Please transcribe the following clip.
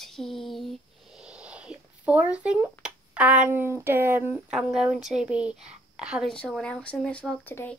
I think, and I'm going to be having someone else in this vlog today.